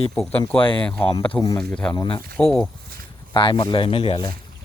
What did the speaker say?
ปลูกต้นกล้วยหอมปทุมอยู่แถวนู้นนะโอ้ ตายหมดเลยไม่เหลือเลย